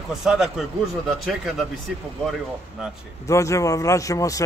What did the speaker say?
Ako sada ako je gužva da čekam da bi sipao gorivo, znači. Dođemo, vraćamo se.